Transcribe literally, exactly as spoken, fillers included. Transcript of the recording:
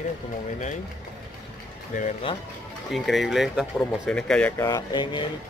Miren, como ven ahí, de verdad, increíble estas promociones que hay acá en el